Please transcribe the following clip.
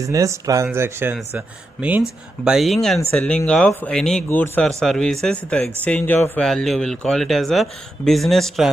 Business transactions means buying and selling of any goods or services, the exchange of value, we'll call it as a business.